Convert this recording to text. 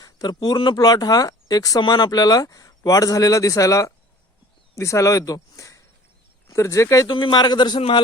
तर पूर्ण प्लॉट हा एक समान आपल्याला वाढ झालेला दिसायला दिसायला येतो. तर जे काही तुम्ही मार्गदर्शन.